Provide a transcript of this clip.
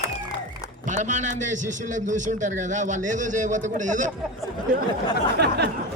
పరమానందయ్య శిష్యులను చూసి ఉంటారు కదా, వాళ్ళు ఏదో చేయబోతే కూడా ఏదో.